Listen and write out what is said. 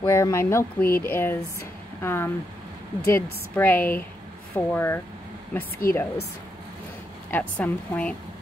Where my milkweed is, did spray for mosquitoes at some point.